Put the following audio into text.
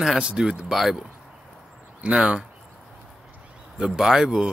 Has to do with the Bible. Now, the Bible.